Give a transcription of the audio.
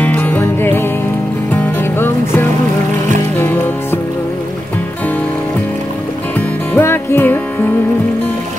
So one day he bought himself a room in the Love Saloon. Rocky Raccoon.